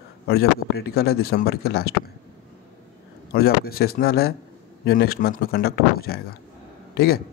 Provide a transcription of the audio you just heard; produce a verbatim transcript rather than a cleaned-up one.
और जो आपके प्रैक्टिकल है दिसंबर के लास्ट में, और जो आपके सेशनल है जो नेक्स्ट मंथ में कंडक्ट हो जाएगा, ठीक है।